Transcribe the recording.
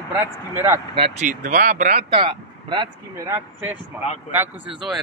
Bratski merak, znači dva brata, Bratski merak češma, tako se zove.